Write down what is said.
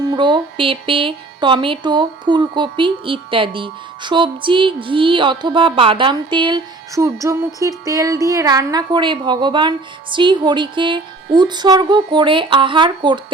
কুমড়ো, পেঁপে, টমেটো, ফুলকপি ইত্যাদি। সবজি ঘি অথবা বাদাম তেল, সূর্যমুখীর তেল দিয়ে রান্না করে ভগবান শ্রীহরিকে উৎসর্গ করে আহার করতে।